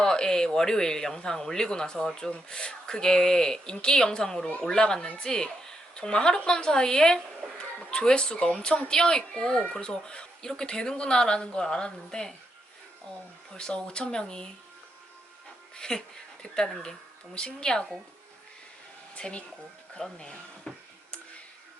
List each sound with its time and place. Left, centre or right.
0.0 s speech: centre
13.5 s speech: centre
15.7 s speech: centre
19.1 s speech: left
20.7 s a sound: centre